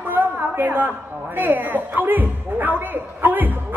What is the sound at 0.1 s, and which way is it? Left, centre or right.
A woman's voice, right.